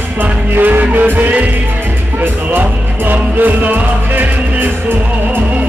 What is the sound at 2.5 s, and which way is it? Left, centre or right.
Music, right.